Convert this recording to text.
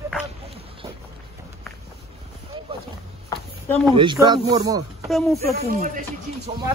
Ești beat, mor, mă. Stai, mă, frate, mă.